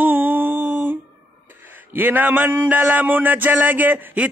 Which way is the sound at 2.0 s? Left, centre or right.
Right.